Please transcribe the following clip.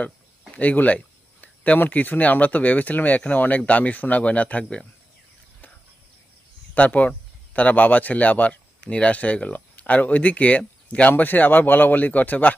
এইগুলাই, তেমন কিছু নেই। আমরা তো ভেবেছিলাম এখানে অনেক দামি সোনা গয়না থাকবে। তারপর তারা বাবা ছেলে আবার নিরাশ হয়ে গেল। আর ওইদিকে গ্রামবাসী আবার বলা বলি করছে, বাহ,